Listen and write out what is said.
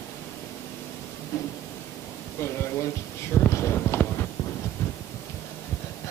But I went to church all my life.